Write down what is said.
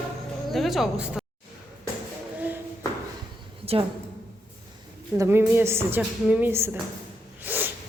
দেখেছো অবস্থা? যাও, মিমি এসছে, যা মিমি এসছে, দেখ।